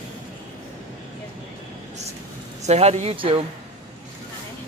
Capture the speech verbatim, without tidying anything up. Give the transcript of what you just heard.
Say hi to YouTube. Hi.